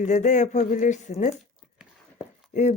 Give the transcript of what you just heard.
De yapabilirsiniz.